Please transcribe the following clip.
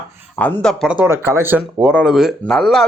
அந்த படத்தோட கலெக்ஷன் ஓரளவு நல்லா.